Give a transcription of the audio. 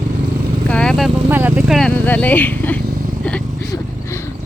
काय बाबा, मला तर कळना झालंय.